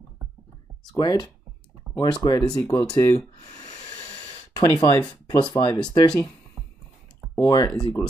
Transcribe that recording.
squared. R squared is equal to 25 plus 5 is 30. R is equal to